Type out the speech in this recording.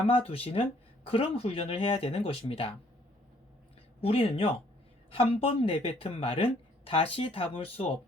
담아두시는 그런 훈련을 해야 되는 것입니다. 우리는요, 한 번 내뱉은 말은 다시 담을 수